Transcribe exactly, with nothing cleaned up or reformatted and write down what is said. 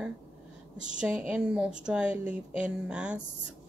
Straighten Moisturize Leave-In Mask.